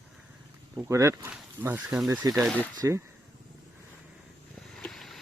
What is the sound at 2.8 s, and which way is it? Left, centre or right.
Speech, right.